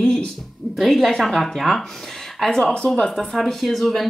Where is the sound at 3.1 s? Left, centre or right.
Centre.